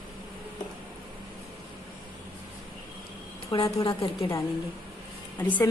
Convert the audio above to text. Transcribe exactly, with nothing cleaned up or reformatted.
थोड़ा थोड़ा करके डालेंगे और इसे।